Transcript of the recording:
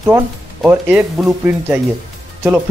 Stone और एक blueprint चाहिए। चलो।